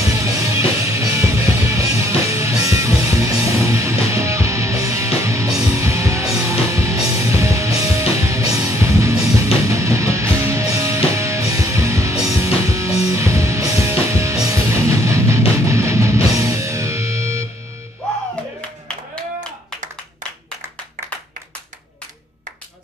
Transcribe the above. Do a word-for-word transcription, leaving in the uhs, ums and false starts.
(no speech)